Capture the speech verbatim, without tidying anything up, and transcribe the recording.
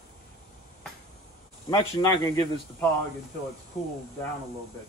I'm actually not gonna give this to Pog until it's cooled down a little bit.